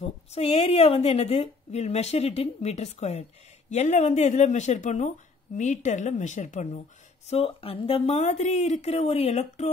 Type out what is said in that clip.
So area வந்து என்னது? Will measure it in meter square. எல்லை வந்து எதில் மெஷர் பண்ணுவோம்? மீட்டரில் மெஷர் பண்ணுவோம். ஸோ அந்த மாதிரி இருக்கிற ஒரு எலக்ட்ரோ